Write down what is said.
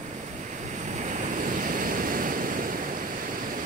(no speech)